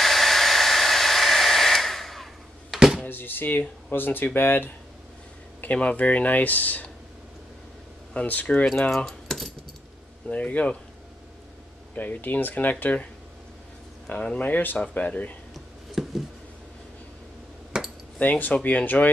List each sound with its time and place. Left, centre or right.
0.0 s hair dryer: centre
2.7 s a sound: centre
3.1 s speech: left
5.6 s speech: left
8.1 s speech: left
8.9 s keys jangling: centre
10.2 s speech: left
11.9 s speech: left
14.0 s speech: centre
15.5 s a sound: centre
17.7 s a sound: centre
18.2 s speech: left